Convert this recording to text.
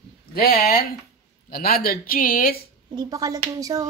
Then, another cheese. Hindi pa kalat yung isa.